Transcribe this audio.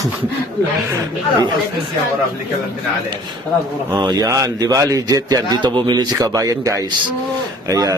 اللي كلمتنا عليه. Oh, yan, di ba? Legit yan. Dito bumili si Kabayan, guys. Ayan.